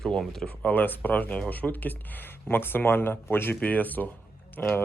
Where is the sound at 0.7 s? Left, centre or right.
Left.